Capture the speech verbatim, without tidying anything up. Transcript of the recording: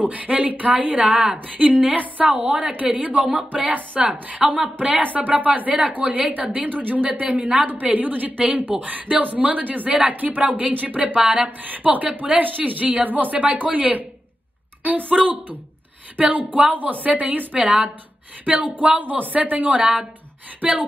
Ele cairá. E nessa hora, querido, há uma pressa, há uma pressa para fazer a colheita dentro de um determinado período de tempo. Deus manda dizer aqui para alguém: te prepara, porque por estes dias você vai colher um fruto pelo qual você tem esperado, pelo qual você tem orado, pelo